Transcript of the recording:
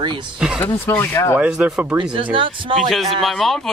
It doesn't smell like ass. Why is there Febreze in here? It does not smell like ass. Because my mom put